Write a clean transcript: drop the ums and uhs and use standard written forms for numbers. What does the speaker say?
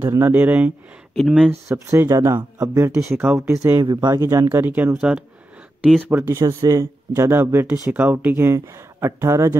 धरना दे रहे हैं। इनमें सबसे ज़्यादा अभ्यर्थी शेखावटी से। विभागीय जानकारी के अनुसार 30% से ज़्यादा अभ्यर्थी शेखावटी के हैं। 18।